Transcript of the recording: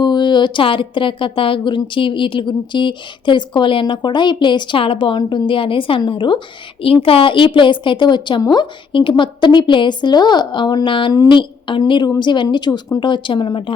చారిత్రకత గురించి వీటి గురించి తెలుసుకోవాలి అన్నా కూడా ఈ ప్లేస్ చాలా బాగుంటుంది అనేసి అన్నారు. ఇంకా ఈ ప్లేస్కి అయితే వచ్చాము. ఇంక మొత్తం ఈ ప్లేస్లో ఉన్న అన్ని రూమ్స్ ఇవన్నీ చూసుకుంటూ వచ్చామన్నమాట.